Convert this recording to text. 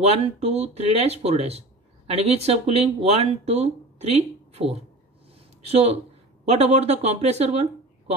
1, 2, 3 dash, 4 dash, आणि with subcooling 1, 2, 3, 4. So what about the compressor work?